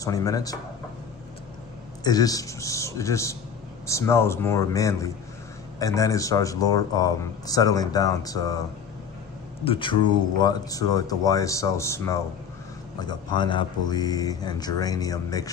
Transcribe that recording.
20 minutes, it just smells more manly, and then it starts settling down to the true, to like the YSL smell, like a pineapple-y and geranium mixture.